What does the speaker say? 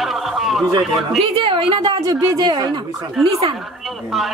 विजय होइन दाजु, विजय होइन, निशान।